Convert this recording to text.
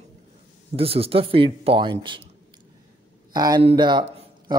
This is the feed point. And